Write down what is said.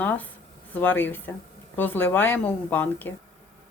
Нас зварився. Розливаємо в банки.